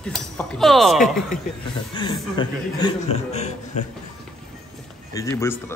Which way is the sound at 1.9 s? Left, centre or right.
Centre.